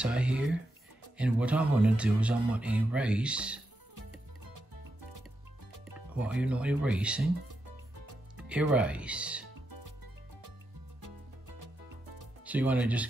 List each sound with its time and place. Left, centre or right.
0.0 s speech: centre
5.9 s speech: centre
8.4 s speech: centre
11.0 s music: right
12.4 s speech: centre